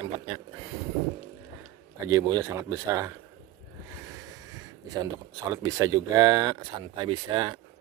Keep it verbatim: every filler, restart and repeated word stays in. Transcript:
Tempatnya gazebo-nya sangat besar, bisa untuk sholat bisa juga, santai bisa.